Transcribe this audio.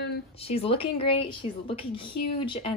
She's looking great. She's looking huge and